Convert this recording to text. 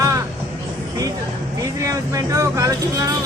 Fee reimbursement స్కాలర్షిప్లను.